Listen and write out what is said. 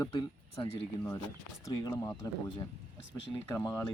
ത്തിൽ സഞ്ചരിക്കുന്നവർ സ്ത്രീകൾ മാത്രമേ പൂജ, എസ്പെഷ്യലി ക്രമകാളി.